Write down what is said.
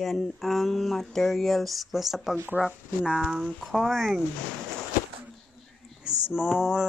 Yan ang materials ko sa pag-crack ng corn. Small.